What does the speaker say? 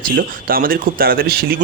ছিল। তো আমাদের খুব তাড়াতাড়ি শিলিগুড়ি।